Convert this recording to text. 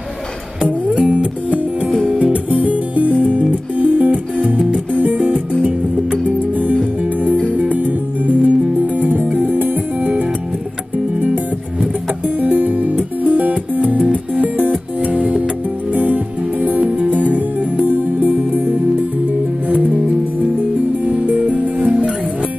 (no speech)